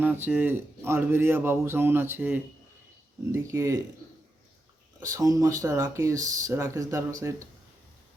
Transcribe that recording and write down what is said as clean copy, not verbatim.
আছে আরবেরিয়া বাবু সাউন্ড আছে, এদিকে সাউন্ড মাস্টার রাকেশ, রাকেশ দার সেট।